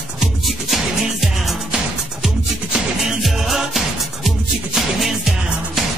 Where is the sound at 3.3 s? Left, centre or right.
Centre.